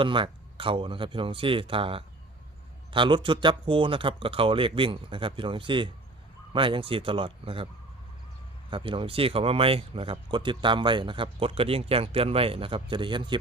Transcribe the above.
วนมากเข้านะครับพี่น้องซี่ถ้าหลุดชุดจับคู่นะครับก็เข้าเลขวิ่งนะครับพี่น้องซี่ มายังสี่ตลอดนะครับ ครับพี่น้องซี่เข้ามาใหม่นะครับกดติดตามไว้นะครับกดกระดิ่งแจ้งเตือนไว้นะครับจะได้เห็นคลิป